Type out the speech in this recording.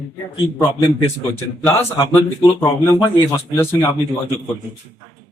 কি problem face করছেন। Plus আপনার যদি কোনো প্রবলেম হয়, এই হসপিটালের সঙ্গে আপনি যোগাযোগ করবেন।